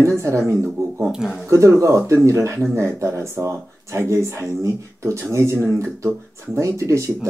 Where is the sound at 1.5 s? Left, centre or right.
Right.